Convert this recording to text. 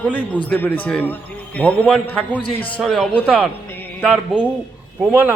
সকলেই বুঝতে পেরেছিলেন ভগবান ঠাকুর যে ঈশ্বরের অবতার, তার বহু প্রমাণ।